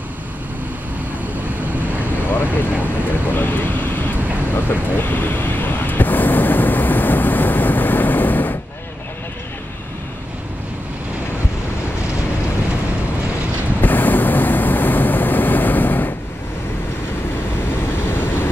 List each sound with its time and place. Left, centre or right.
2.0 s vehicle: left
13.7 s vehicle: left